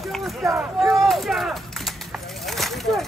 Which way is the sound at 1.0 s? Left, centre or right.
Centre.